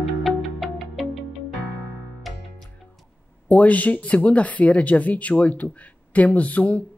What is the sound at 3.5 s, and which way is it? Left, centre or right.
Speech, left.